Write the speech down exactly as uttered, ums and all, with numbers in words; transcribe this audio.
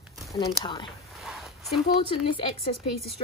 And then tie. It's important this excess piece of string.